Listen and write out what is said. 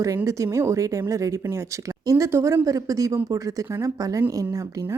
ரெண்டுத்தையுமே ஒரே டைமில் ரெடி பண்ணி வச்சுக்கலாம். இந்த துவரம் பருப்பு தீபம் போடுறதுக்கான பலன் என்ன அப்படின்னா,